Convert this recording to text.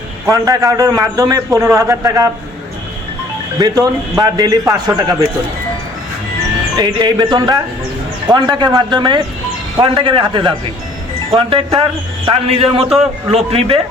Contract আউটের মাধ্যমে 15,000 টাকা বেতন বা ডেলি 500 টাকা বেতন। এই বেতনটা কন্ট্রাক্টের মাধ্যমে কন্ট্রাক্টের হাতে যাবে। কন্ট্রাক্টর তার নিজের মতো লোক নিবে।